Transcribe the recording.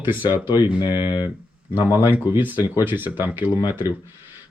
А то й не на маленьку відстань, хочеться там кілометрів.